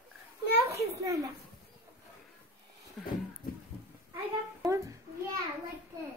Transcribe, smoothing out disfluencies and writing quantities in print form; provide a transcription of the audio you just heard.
No, it's not enough. I got, yeah, like this.